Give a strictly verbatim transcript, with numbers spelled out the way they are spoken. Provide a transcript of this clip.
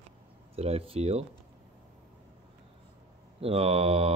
Did I feel? Oh.